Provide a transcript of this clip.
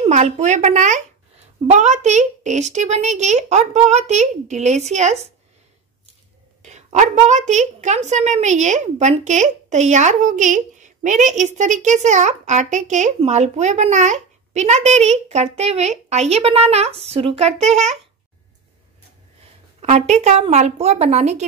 मालपुए बनाएं। बहुत ही टेस्टी बनेगी और बहुत ही डिलीशियस और बहुत ही कम समय में ये बनके तैयार होगी। मेरे इस तरीके से आप आटे के मालपुए बनाएं। बिना देरी करते हुए आइए बनाना शुरू करते हैं। आटे का मालपुआ बनाने के